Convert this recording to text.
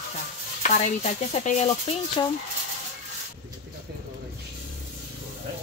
Para evitar que se peguen los pinchos.